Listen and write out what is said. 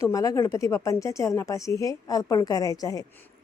तुम्हाला गणपती बाप्पांच्या चरणापाशी हे अर्पण करायचं आहे.